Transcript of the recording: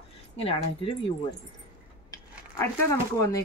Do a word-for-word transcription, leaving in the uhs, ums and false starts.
ഇങ്ങനെയാണ് അതിന്റെ ഒരു വ്യൂ വരുന്നത്. അടുത്ത നമുക്ക് വന്നേ.